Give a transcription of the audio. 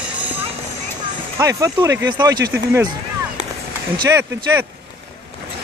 Hai, fă ture, că eu stau aici și te filmez. Încet, încet!